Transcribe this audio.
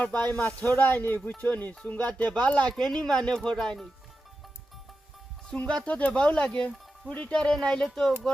ভাই মাথরায়নি, বুঝছো নি? চুঙ্গা দেবা লাগে নি মানে করায়নি। চুঙ্গা তো দেবাও লাগে। ফুড়িটারে নাইলে তো।